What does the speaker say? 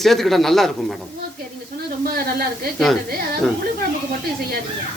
சேர்த்துக்கிட்டா நல்லா இருக்கும் madam. Okay, நீங்க சொன்னது ரொம்ப நல்லா இருக்கு கேட்டது. அதாவது புளி குழம்புக்கு மட்டும் செய்யாதீங்க.